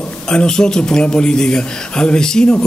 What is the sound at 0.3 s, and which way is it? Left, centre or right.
A man's voice, centre.